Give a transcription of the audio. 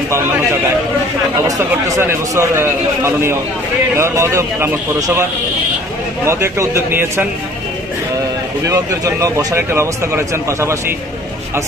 বা অন্যান্য জায়গায় অবস্থান করতেছেন। এবছর মাননীয় মেয়র মহোদয় রামগঞ্জ পৌরসভার মহোদয় একটা উদ্যোগ নিয়েছেন, অভিভাবকদের জন্য বসার একটা ব্যবস্থা করেছেন। পাশাপাশি।